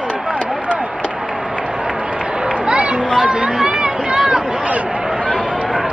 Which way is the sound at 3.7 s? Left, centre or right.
Right.